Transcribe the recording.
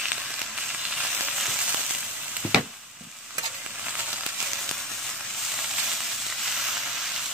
(no speech)